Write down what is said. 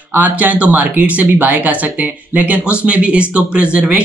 आप चाहें तो मार्केट से भी बाय कर सकते हैं, लेकिन उसमें भी इसको प्रिजर्वेशन।